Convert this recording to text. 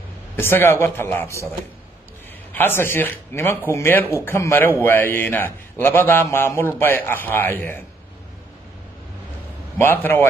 Isagaa uga tallaabsaday Xasan Sheikh. Nimanku meel uu ka mara waayeyna labadaa maamul bay ahaayeen. Maantana waa.